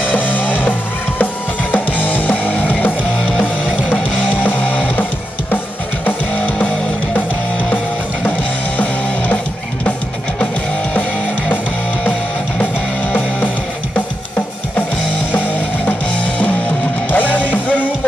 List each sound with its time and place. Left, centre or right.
0.1 s music: left
4.3 s music: left
6.0 s music: left
17.1 s music: left